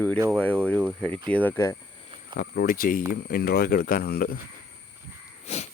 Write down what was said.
Video ഒരു edit ചെയ്തൊക്കെ upload ചെയ്യും. ഇൻട്രോ ഒക്കെ എടുക്കാനുണ്ട്.